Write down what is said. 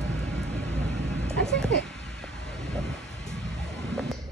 I take it.